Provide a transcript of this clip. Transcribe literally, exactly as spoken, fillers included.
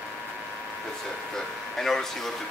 Good sit, good. I noticed he looked at